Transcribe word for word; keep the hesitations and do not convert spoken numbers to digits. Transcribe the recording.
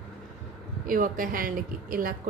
ఈ ఒక్క హ్యాండ్కి ఇలా.